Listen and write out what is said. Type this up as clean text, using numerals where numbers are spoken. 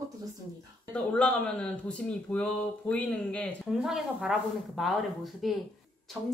그것도 좋습니다. 일단 올라가면은 도심이 보이는 게 정상에서 바라보는 그 마을의 모습이.